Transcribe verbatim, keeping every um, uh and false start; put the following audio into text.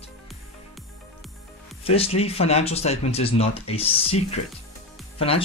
Firstly, financial statements is not a secret. Financial